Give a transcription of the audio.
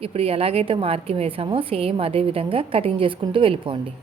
ఇప్పుడు ఎలాగైతే marking వేసామో same అదే విధంగా కటింగ్ చేసుకుంటూ వెళ్ళిపోండి.